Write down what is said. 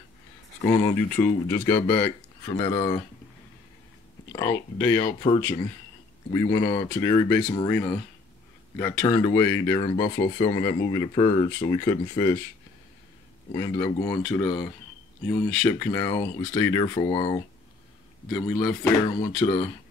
What's going on, YouTube? We just got back from that day out perching. We went to the Erie Basin Marina. Got turned away. They were in Buffalo filming that movie, The Purge, so we couldn't fish. We ended up going to the Union Ship Canal. We stayed there for a while. Then we left there and went to the